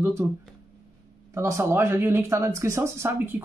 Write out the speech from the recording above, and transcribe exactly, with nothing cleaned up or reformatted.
Produto da nossa loja ali, o link tá na descrição. Você sabe que